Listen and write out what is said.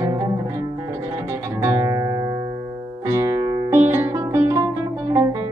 (no speech)